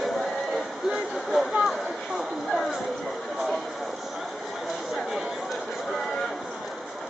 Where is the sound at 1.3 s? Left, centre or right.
Centre.